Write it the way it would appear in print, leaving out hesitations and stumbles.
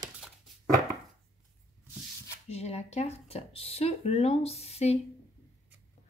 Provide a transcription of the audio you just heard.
J'ai la carte se lancer.